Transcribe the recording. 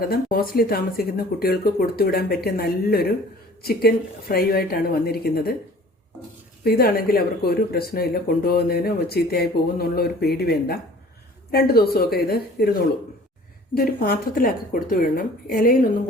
ഹോസ്റ്റലിൽ താമസിക്കുന്ന കുട്ടികൾക്ക് കൊടുത്തുവിടാൻ പറ്റിയ നല്ലൊരു ചിക്കൻ ഫ്രൈയുമായിട്ടാണ് വന്നിരിക്കുന്നത്. അപ്പോൾ ഇതാണെങ്കിൽ അവർക്ക് ഒരു പ്രശ്നമില്ല, കൊണ്ടുപോകുന്നതിനോ ചീത്തയായി പോകുന്നുള്ള ഒരു പേടി വേണ്ട. 2 ദിവസമൊക്കെ ഇത് ഇരുന്നോളും. ഇതൊരു പാത്രത്തിലാക്കി കൊടുത്തു വിടണം. ഇലയിലൊന്നും.